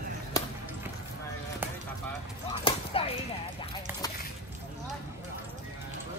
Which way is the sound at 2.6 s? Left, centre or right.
Centre.